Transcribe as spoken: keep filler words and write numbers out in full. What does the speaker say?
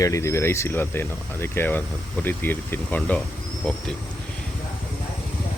ಹೇಳಿದ್ದೀವಿ ರೈಸ್ ಇಲ್ವಂತೇನು, ಅದಕ್ಕೆ ಒಂದು ಪುರಿ ತೀರಿ ತಿನ್ಕೊಂಡು ಹೋಗ್ತೀವಿ.